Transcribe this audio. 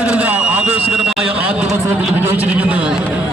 ആവേശകരമായ ആദ്യ മത്സരത്തിൽ വിജയിച്ചിരിക്കുന്നു.